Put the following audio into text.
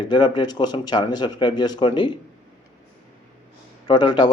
Regular updates కోసం ఛానల్ని subscribe చేసుకోండి. Total tower.